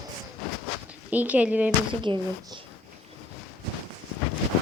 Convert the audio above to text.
İlk eldivenimizi girdik.